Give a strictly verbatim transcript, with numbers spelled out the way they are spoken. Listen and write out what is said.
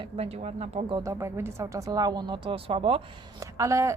Jak będzie ładna pogoda, bo jak będzie cały czas lało, no to słabo. Ale